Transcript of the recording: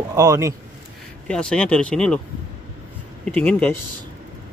Oh, nih. Dia AC-nya dari sini loh. Ini dingin guys.